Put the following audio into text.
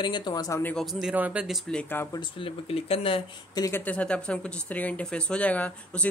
करेंगे तो वहाँ सामने एक ऑप्शन दिख रहा है वहाँ पे डिस्प्ले का, आपको डिस्प्ले पर क्लिक करना है। क्लिक करते साथ आपसे कुछ इस तरह का इंटरफेस हो जाएगा। उसी।